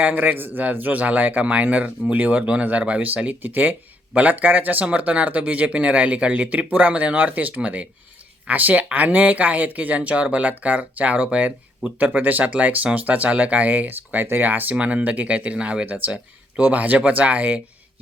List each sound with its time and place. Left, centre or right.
0.0 s speech: right